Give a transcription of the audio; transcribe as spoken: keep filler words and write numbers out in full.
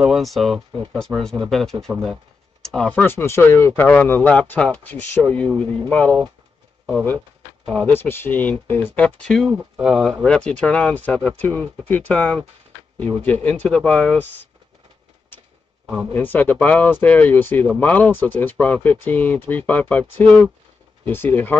One, so the customer is gonna benefit from that. Uh, first, we'll show you power on the laptop to show you the model of it. Uh, this machine is F two. Uh, right after you turn on, just tap F two a few times. You will get into the BIOS. Um, inside the BIOS there, you'll see the model. So it's Inspiron fifteen three five five two. You'll see the hard